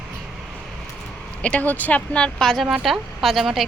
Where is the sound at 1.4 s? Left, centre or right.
Left.